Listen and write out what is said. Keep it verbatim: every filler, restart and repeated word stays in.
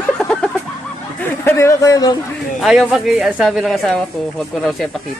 Di ba, Kuya Long? Ayaw paki, sabi ng asawa ko, huwag ko raw siya pakita.